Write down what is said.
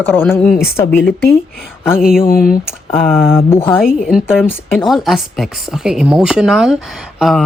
Magkakaroon ng stability ang iyong buhay in all aspects. Okay, emotional,